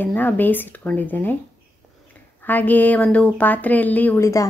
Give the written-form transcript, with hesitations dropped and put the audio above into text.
ಬೇಯಿಸಿಟ್ಕೊಂಡಿದ್ದೇನೆ. ಹಾಗೆಯೇ ಒಂದು ಪಾತ್ರೆಯಲ್ಲಿ ಉಳಿದ.